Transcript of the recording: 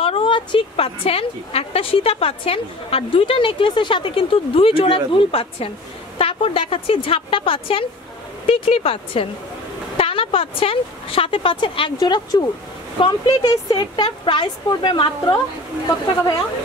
বড় চিক পাচ্ছেন, একটা সীতা পাচ্ছেন, আর দুইটা নেকলেসের সাথে কিন্তু দুই জোড়া দুল পাচ্ছেন। তারপর দেখাচ্ছি ঝাপটা পাচ্ছেন, টিকলি পাচ্ছেন, টানা পাচ্ছেন, সাথে পাচ্ছেন এক জোড়া চূড়। কমপ্লিট এই সেটটার প্রাইস পড়বে মাত্র কত টাকা ভাইয়া?